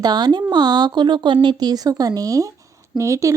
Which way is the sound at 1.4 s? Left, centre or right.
Right.